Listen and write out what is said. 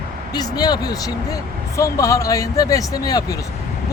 Biz ne yapıyoruz şimdi? Sonbahar ayında besleme yapıyoruz.